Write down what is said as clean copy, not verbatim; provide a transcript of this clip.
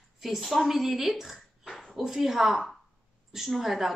فيه 100 مليلتر، وفيها شنو هذا؟